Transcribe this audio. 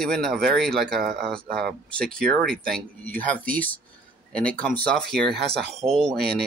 Even a very like a security thing. You have these and it comes off here. It has a hole in it.